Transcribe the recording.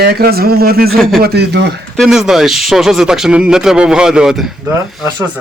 Я якраз голодний з роботи йду. Ти не знаєш, що це, так що не треба вгадувати. Да? А що це?